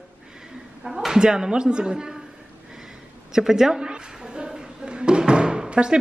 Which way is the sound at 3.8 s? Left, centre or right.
Right.